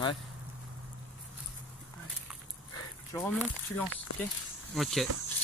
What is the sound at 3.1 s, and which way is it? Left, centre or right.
Speech, centre.